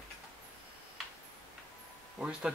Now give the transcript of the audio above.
Where's the